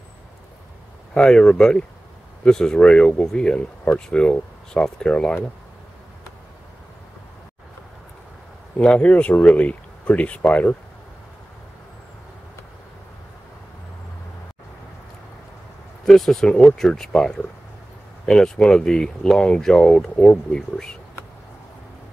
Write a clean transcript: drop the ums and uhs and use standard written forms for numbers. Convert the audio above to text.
Hi everybody, this is Ray Ogilvie in Hartsville, South Carolina. Now here's a really pretty spider. This is an orchard spider, and it's one of the long-jawed orb weavers.